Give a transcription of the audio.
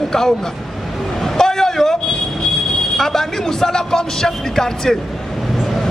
Kaonga oyo abandi mosala comme chef du quartier.